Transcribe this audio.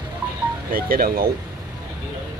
Này chế độ ngủ.